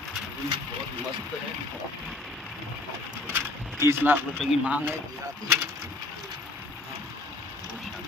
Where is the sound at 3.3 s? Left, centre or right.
Right.